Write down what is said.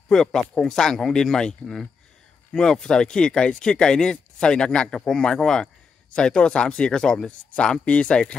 เพื่อปรับโครงสร้างของดินใหม่นะ เมื่อใส่ขี้ไก่ขี้ไก่นี่ใส่หนักๆแต่ผมหมายความว่าใส่ต้นละ3-4 กระสอบ3 ปีใส่ค